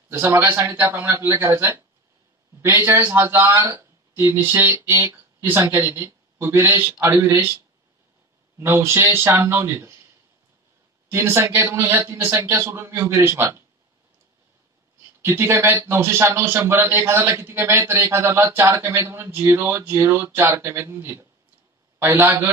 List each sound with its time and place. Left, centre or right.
0.5 s a man's voice: right
11.1 s a man's voice: right
15.2 s a man's voice: right
21.9 s a man's voice: right